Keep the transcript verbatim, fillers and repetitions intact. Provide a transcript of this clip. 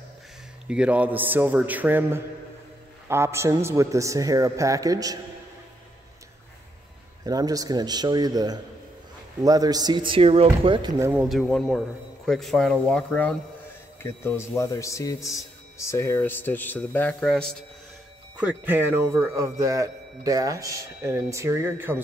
You get all the silver trim options with the Sahara package. And I'm just gonna show you the leather seats here real quick, and then we'll do one more quick final walk around. Get those leather seats, Sahara stitched to the backrest. Quick pan over of that dash and interior comes.